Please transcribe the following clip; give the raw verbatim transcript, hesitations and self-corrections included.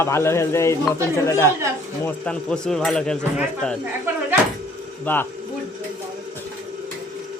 ভালো খেলছে এই নতুন ছেলেটা মোস্তান, প্রচুর ভালো খেলছে মোস্তান। একবার হয়ে যাক। বাহ।